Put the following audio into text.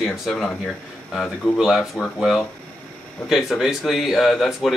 M7 on here. The Google apps work well. Okay, so basically that's what